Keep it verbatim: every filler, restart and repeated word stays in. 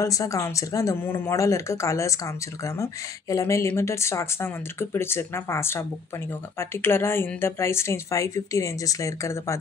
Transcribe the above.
Models தான் காமிச்சிருக்கேன். அந்த மூணு மாடல் இருக்குது, கலர்ஸ் காமிச்சிருக்கேன் மேம். எல்லாமே லிமிட்டட் ஸ்டாக்ஸ் தான் வந்திருக்கு. பிடிச்சிருக்குன்னா ஃபாஸ்ட்டாக புக் பண்ணிக்கோங்க. பர்டிகுலராக இந்த price range five fifty ரேஞ்சஸில் இருக்கிறது பார்த்து.